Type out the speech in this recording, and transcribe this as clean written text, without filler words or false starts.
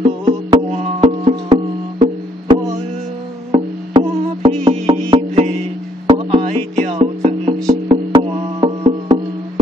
无伴，无半匹被，我爱调装心肝。